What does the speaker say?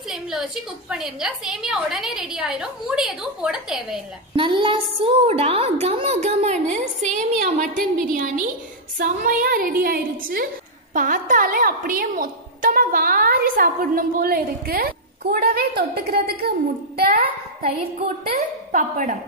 ஃப்ளேம்ல வச்சு குக் பண்ணிருங்க. சேமியா உடனே ரெடி ஆயிரும். மூடி எதுவும் போட தேவையில்லை. நல்லா சூடா கம கமன்னு சேமியா மட்டன் பிரியாணி செம்மையா ரெடி ஆயிருச்சு. பார்த்தாலே அப்படியே மொத்தமா வாரி சாப்பிடணும் போல இருக்கு. கூடவே தொட்டுக்கிறதுக்கு முட்டை, தயிர் கூட்டு, பப்படம்.